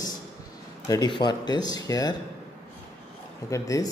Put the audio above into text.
Ready for test here. Look at this.